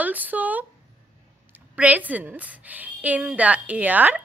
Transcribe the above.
Also presence in the air.